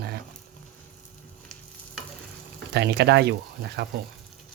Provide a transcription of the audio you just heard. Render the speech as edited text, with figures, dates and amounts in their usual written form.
นะฮะ แต่อันนี้ก็ได้อยู่นะครับผม